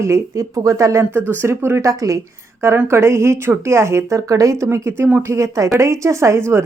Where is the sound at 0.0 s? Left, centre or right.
Right.